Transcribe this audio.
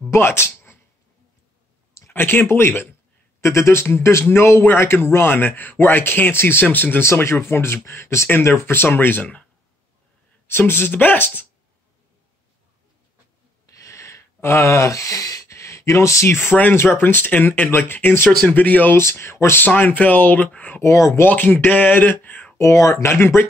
But I can't believe it. There's nowhere I can run where I can't see Simpsons in some way, shape, or form just in there for some reason. Simpsons is the best. You don't see Friends referenced in like inserts in videos, or Seinfeld, or Walking Dead, or not even Breaking